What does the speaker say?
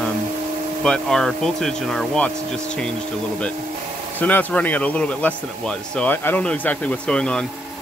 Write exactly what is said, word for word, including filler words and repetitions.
Um, but our voltage and our watts just changed a little bit. So now it's running at a little bit less than it was. So I, I don't know exactly what's going on.